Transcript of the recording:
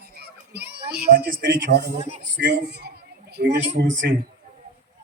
राज्यस्तरीय खेळाडू सुयोग योगेश तुळसे.